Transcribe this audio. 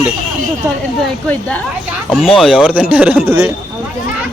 ఎంత ఎక్కువ ఇద్దా? అమ్మో, ఎవరు తింటారు అంతది?